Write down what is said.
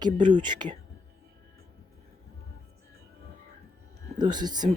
Такі брючки. Досить.